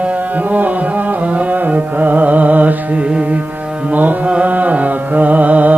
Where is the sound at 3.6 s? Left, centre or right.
Right.